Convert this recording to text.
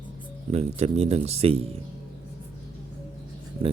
1 จะมี 14